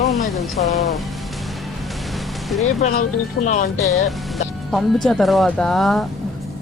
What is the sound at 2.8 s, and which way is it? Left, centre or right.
Speech, left.